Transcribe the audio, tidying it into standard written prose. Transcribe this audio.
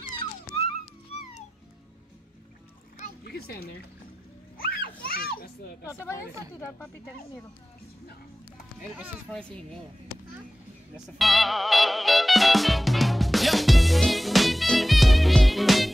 You can stand there. That's No te vayas a tirar, papi, tengo miedo. No. That's as far as he can go. That's the Yep.